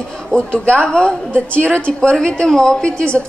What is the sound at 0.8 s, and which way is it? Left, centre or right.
A woman's voice, centre.